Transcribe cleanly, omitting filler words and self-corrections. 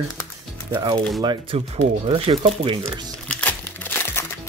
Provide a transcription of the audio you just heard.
That I would like to pull. There's actually a couple Gengars.